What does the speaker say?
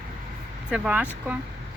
Це важко.